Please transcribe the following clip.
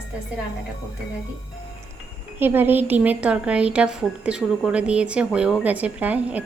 আস্তে আস্তে রান্নাটা করতে থাকি। এবারে এই ডিমের তরকারিটা ফুটতে শুরু করে দিয়েছে, হয়েও গেছে প্রায়।